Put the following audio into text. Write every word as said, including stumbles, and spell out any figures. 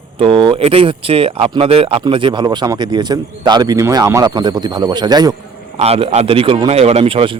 তো এটাই হচ্ছে আপনাদের, আপনারা যে ভালোবাসা আমাকে দিয়েছেন তার বিনিময়ে আমার আপনাদের প্রতি ভালোবাসা। যাই হোক, আর আর দেরি করবো না, এবার আমি সরাসরি।